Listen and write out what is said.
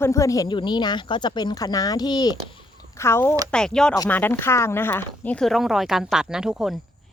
พื่อนๆเห็นอยู่นี่นะ ก็จะเป็นคะน้าที่ เขาแตกยอดออกมาด้านข้างนะคะ นี่คือร่องรอยการตัดนะทุกคน